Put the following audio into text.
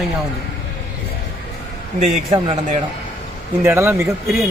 ஞாபகம் வந்துரும். இந்த எக்ஸாம் நடந்த இடம், இந்த இடம்லாம் மிகப்பெரிய.